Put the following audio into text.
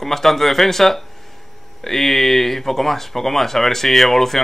Con bastante defensa. Y poco más, poco más. A ver si evoluciona.